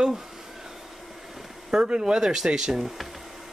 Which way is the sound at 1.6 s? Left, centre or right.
Right.